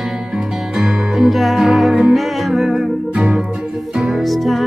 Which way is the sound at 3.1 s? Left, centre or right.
Right.